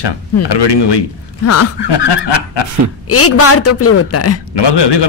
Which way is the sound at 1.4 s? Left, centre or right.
Left.